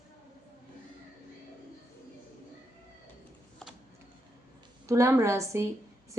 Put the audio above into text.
துலாம் ராசி.